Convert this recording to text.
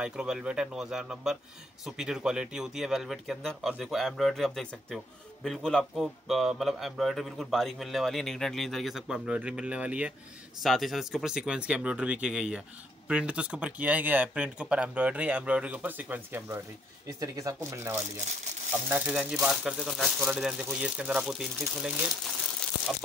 Micro velvet है, 9000 number, superior quality होती है वेलवेट के अंदर। और देखो एम्ब्रॉयडरी आप देख सकते हो, बिल्कुल आपको मतलब एम्ब्रॉयडरी बिल्कुल बारीक मिलने वाली है, neat and clean तरीके से आपको एम्ब्रॉयडरी मिलने वाली है। साथ ही साथ इसके ऊपर सीक्वेंस की एम्ब्रॉयडरी भी की गई है। प्रिंट तो उसके ऊपर किया ही गया है, प्रिंट के ऊपर एम्ब्रॉयडरी, एम्ब्रॉयडरी के ऊपर सीक्वेंस की एम्ब्रॉयडरी, इस तरीके से आपको मिलने वाली है। अब नेक्स्ट डिजाइन की बात करते हैं तो नेक्स्ट वाला डिजाइन देखो, ये इसके अंदर आपको 3 पीस मिलेंगे। अब।